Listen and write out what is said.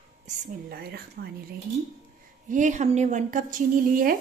बिस्मिल्लाहिर्रहमानिर्रहीम। ये हमने 1 कप चीनी ली है।